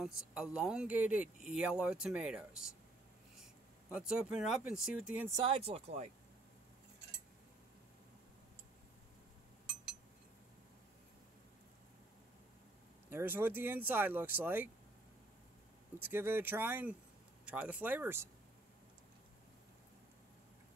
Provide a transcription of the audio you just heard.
Elongated yellow tomatoes. Let's open it up and see what the insides look like. There's what the inside looks like. Let's give it a try and try the flavors.